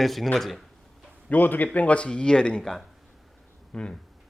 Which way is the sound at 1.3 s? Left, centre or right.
Left.